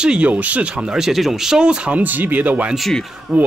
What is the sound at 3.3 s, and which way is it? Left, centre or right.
Speech, centre.